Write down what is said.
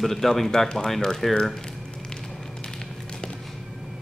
Bit of dubbing back behind our hair.